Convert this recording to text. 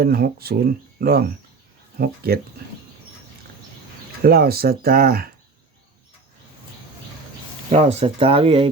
น 60 รอง 67 ลาวสตาร์ ลาวสตาร์